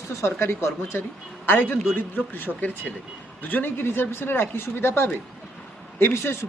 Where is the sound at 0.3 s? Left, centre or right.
Left.